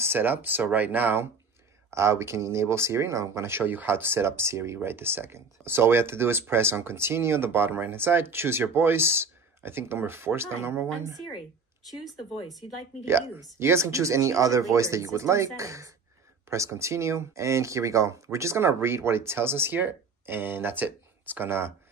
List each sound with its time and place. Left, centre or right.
0.0 s speech: right
1.9 s speech: right
3.6 s speech: right
11.8 s speech: centre
13.6 s speech: right